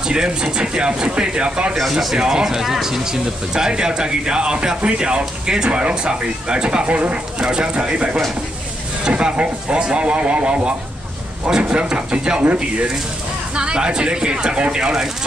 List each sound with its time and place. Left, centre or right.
0.1 s speech: right
1.9 s speech: centre
2.1 s speech: centre